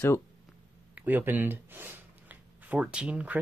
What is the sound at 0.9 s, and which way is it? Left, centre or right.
Speech, centre.